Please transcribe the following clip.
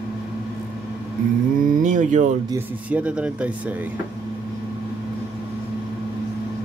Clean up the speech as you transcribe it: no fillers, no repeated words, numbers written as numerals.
New York 1736.